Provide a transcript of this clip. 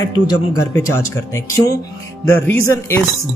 To जब हम घर पे चार्ज करते हैं। क्यों? The reason is